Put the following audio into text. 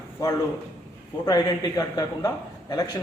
వాళ్ళు photo identity card కాకుండా election.